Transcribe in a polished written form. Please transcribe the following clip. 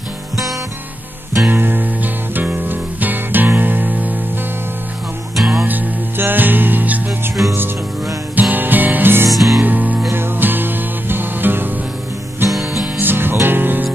Come autumn days, the trees turn red. I see you ill upon your bed. It's cold.